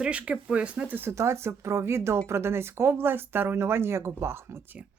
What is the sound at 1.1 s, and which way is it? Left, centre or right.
Speech, right.